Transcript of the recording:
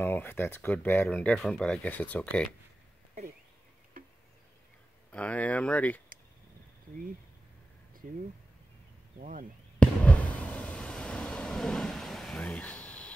Know if that's good, bad, or indifferent, but I guess it's okay. Ready. I am ready. 3, 2, 1. Nice.